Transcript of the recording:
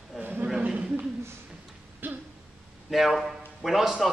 Around England. Now, when I started